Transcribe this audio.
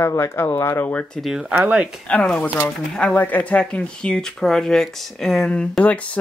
I have like a lot of work to do. I don't know what's wrong with me. I like attacking huge projects, and there's like